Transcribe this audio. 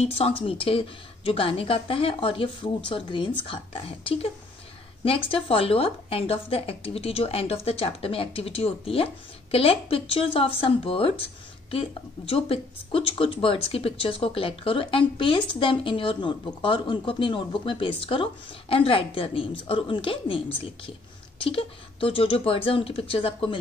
Songs मीठे जो गाने गाता है और ये फ्रूट्स और ग्रेन्स खाता है, ठीक है। नेक्स्ट है follow up end of the activity, जो end of the chapter में एक्टिविटी होती है। Collect pictures of some birds, कि जो कुछ कुछ बर्ड्स की पिक्चर्स को कलेक्ट करो and paste them in your notebook, और उनको अपनी नोटबुक में पेस्ट करो and write their names, और उनके नेम्स लिखिए, ठीक है। तो जो जो बर्ड्स हैं उनकी पिक्चर्स आपको मिल।